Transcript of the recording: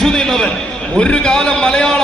നിന്നവൻ. ഒരു കാലം മലയാള.